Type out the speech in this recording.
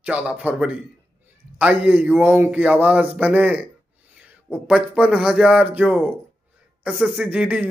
14 फरवरी। आइए युवाओं की आवाज़ बने। वो 55,000 जो SSC GD।